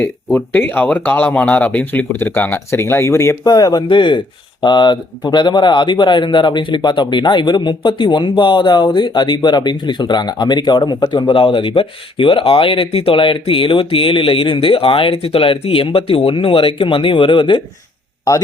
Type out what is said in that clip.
ஒட்டி அவர் காலமானார் அப்படின்னு சொல்லி கொடுத்துருக்காங்க. சரிங்களா? இவர் எப்ப வந்து பிரதமர் அதிபராக இருந்தார் அப்படின்னு சொல்லி பார்த்தோம் அப்படின்னா, இவர் 39வது அதிபர் அப்படின்னு சொல்லி சொல்றாங்க. அமெரிக்காவோட 39வது அதிபர். இவர் 1977ல இருந்து 1981 வரைக்கும் வந்து இவர் வந்து.